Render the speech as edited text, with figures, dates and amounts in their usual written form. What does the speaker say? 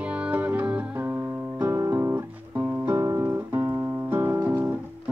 Ahora.